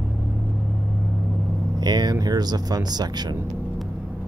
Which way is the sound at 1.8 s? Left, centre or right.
Right.